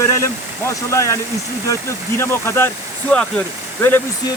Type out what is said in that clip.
Görelim. Maşallah yani üçlü dörtlük dinamo kadar su akıyor. Böyle bir suyu.